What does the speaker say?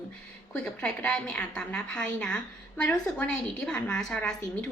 คุยกับใครก็ได้ไม่อ่านตามหน้าไพ่นะมันรู้สึกว่าในอดีตที่ผ่านมาชาวราศีมิถุ